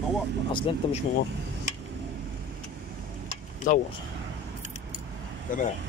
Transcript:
هو أصل انت مش مواطن. دور. تمام.